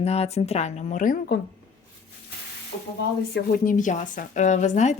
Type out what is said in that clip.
На центральному ринку купували сьогодні м'ясо. Ви знаєте,